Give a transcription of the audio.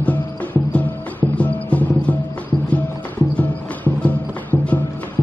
(no speech)